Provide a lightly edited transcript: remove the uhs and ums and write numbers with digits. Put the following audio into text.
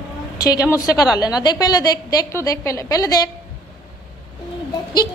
ठीक है, मुझसे करा लेना। देख पहले, देख देख तू देख पहले, पहले देख।